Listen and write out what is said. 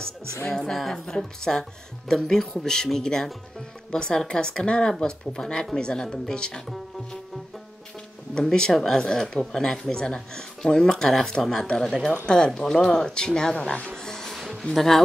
خوب دنبه خوبش می‌گیرن. با سرکس کنه را باز پوپنک می‌زنه، دنبهش از پوپنک می‌زنه. و این رفت آمد داره دیگه، قدر بالا چی نداره دیگه.